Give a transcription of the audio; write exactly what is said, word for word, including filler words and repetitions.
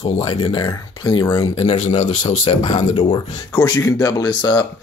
Full light in there, plenty of room. And there's another sofa set behind the door. Of course, you can double this up.